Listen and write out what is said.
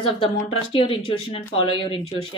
Of the moon, trust your intuition and follow your intuition.